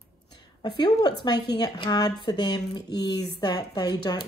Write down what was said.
I feel what's making it hard for them is that they don't